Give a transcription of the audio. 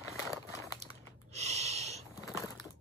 Shh.